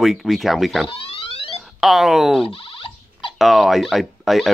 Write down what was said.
We can. Oh, I